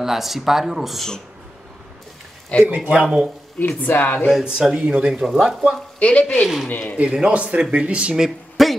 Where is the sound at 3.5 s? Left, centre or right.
Left.